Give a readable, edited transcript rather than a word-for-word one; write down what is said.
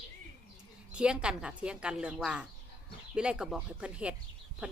เถียงกันค่ะเถียงกันเรื่องว่า วิไลก็บอกให้เพิ่นเฮ็ดเพิ่น